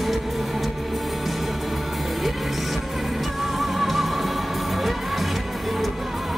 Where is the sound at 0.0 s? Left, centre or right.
Centre.